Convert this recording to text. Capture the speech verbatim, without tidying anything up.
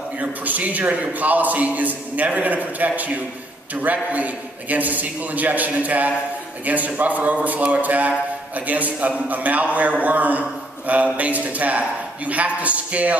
Your procedure and your policy is never gonna protect you directly against a S Q L injection attack, against a buffer overflow attack, against a, a malware worm, uh, based attack. You have to scale.